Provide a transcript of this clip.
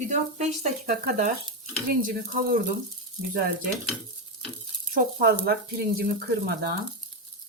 Bir 4-5 dakika kadar pirincimi kavurdum güzelce. Çok fazla pirincimi kırmadan.